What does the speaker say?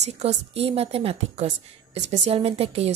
Físicos y matemáticos, especialmente aquellos.